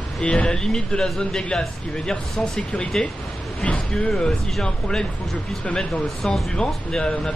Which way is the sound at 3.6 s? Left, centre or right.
Left.